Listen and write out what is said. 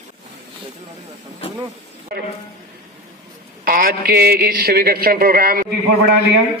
आज के इस civic action programme 4 battalion.